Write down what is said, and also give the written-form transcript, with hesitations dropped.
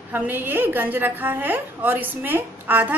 हमने ये गंज रखा है और इसमें आधा